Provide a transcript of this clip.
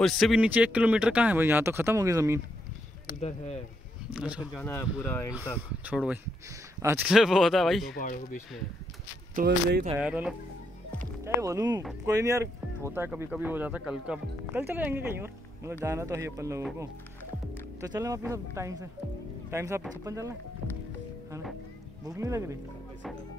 और इससे भी नीचे 1 किलोमीटर कहाँ है भाई, यहाँ तो ख़त्म हो गई ज़मीन। उधर है, उधर तक जाना है पूरा एंड तक। छोड़ भाई, आज के लिए बहुत है भाई, दो पहाड़ों के बीच में। तो बस यही था यार, मतलब क्या ही बोलूँ, कोई नहीं यार, होता है कभी कभी हो जाता है। कल चले जाएंगे कहीं और, मतलब जाना तो है अपन लोगों को। तो चलें वापस अब टाइम से आप 56 चलना है ना? भूख नहीं लग रही?